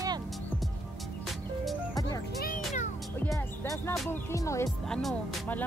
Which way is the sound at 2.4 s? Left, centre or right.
Left.